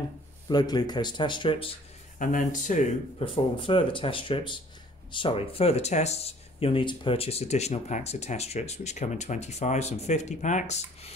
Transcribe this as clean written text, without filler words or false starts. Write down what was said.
Blood glucose test strips, and then to perform further tests, you'll need to purchase additional packs of test strips, which come in 25s and 50 packs.